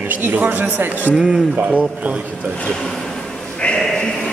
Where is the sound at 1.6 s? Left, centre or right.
Right.